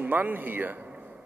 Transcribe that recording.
Mann hier.